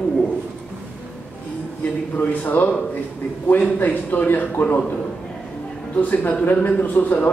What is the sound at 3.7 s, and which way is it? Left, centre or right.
A man's voice, left.